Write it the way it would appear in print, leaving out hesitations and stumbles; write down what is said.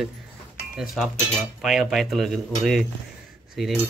சாப்பிட்டுக்கலாம். பயத்தில் இருக்குது ஒரு சரி.